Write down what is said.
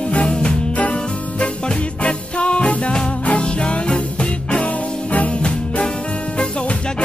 Police get taller. Ashanti Town. Soldier.